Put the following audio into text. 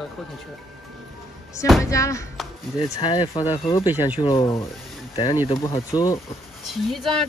后天去了。先回家了。你这菜放到后备箱去了，但你都不好做。提着。